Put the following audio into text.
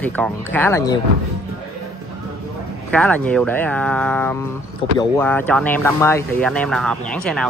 Thì còn khá là nhiều để phục vụ cho anh em đam mê. Thì anh em nào hợp nhãn xe nào.